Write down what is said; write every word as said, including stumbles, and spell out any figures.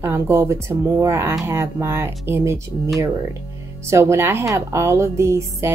um, go over to more, I have my image mirrored. So when I have all of these settings,